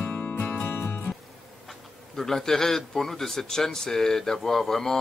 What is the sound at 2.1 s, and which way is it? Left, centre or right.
Speech, centre.